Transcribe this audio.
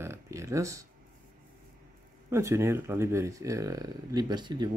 PLS. Maintenir la liberté de.